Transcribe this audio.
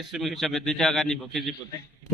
পারিশ্রমিক হিসাবে 2 টাকা নিব কেজি প্রতি।